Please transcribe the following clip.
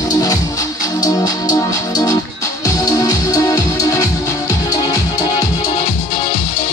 (no speech)